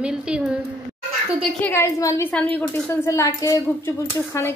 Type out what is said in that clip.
मिलती हूँ। तो देखिए गाइस, मानवी सानवी को ट्यूशन से लाके गुपचुप गुपचुप खाने।